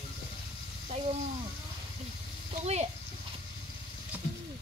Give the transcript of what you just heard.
ដៃមកវា។